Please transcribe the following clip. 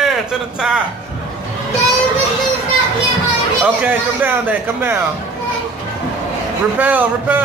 To the top. Okay, come down then. Come down. Rappel, rappel.